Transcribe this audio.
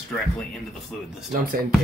Directly into the fluid this time. No, I'm saying.